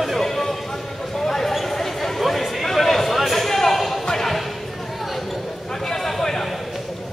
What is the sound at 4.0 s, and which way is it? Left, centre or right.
Music, centre.